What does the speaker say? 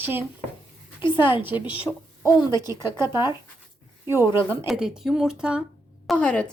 İçin güzelce bir şu 10 dakika kadar yoğuralım. Adet yumurta, baharat.